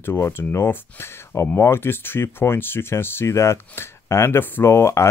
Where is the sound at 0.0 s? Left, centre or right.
Left.